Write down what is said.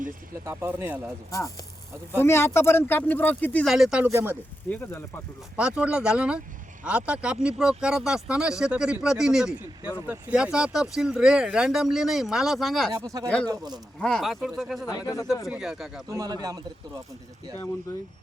तिथलं कापावर नाही आला अजून. अजून तुम्ही आतापर्यंत कापणी प्रयोग किती झाले तालुक्यामध्ये? एकच झालं पाचोडला. पाचोडला झाला ना? आता कापणी प्रयोग करत असताना शेतकरी प्रतिनिधी त्याचा तपशील रँडमली नाही, मला सांगा. नाही, आपण सगळ्या लोकांना बोलवणार. हा. पाचोडचा कसं झाला त्याचा तपशील घ्या काका. तुम्हाला बी आमंत्रित करू आपण त्याच्यात. मी काय म्हणतोय?